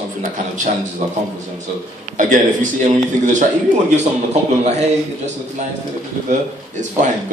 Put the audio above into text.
Something that kind of challenges our comfort zone. So again, if you see anyone you think is attractive, even you want to give someone a compliment like, hey, your dress looks nice, da, da, da, da, it's fine.